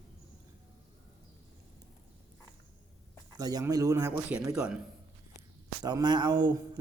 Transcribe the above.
เรายังไม่รู้นะครับ ก็เขียนไว้ก่อน ต่อมาเอา